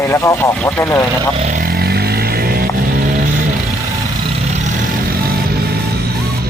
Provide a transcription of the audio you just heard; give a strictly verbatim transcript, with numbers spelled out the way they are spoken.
แล้วก็ออกรถได้เลยนะครับ